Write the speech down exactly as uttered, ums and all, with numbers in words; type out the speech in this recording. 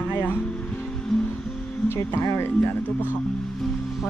呀，这是打扰人家了，都不好。